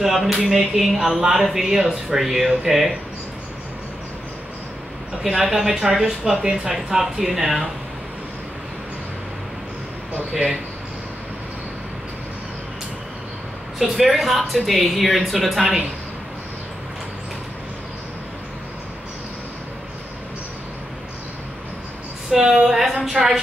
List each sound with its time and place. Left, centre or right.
0.0 s speech: centre
5.2 s speech: centre
13.7 s speech: centre
22.3 s a woman's voice: centre